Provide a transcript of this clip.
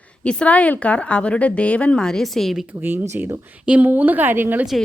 ഇസ്രായേൽക്കാർ അവരുടെ ദേവന്മാരെ സേവിക്കുകയും ചെയ്തു. ഈ മൂന്ന് കാര്യങ്ങൾ ചെയ്തു.